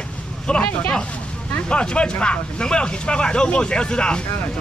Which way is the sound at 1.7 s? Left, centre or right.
Left.